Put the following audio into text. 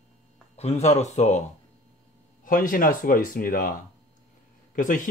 군사로서 헌신할 수가 있습니다. 그래서.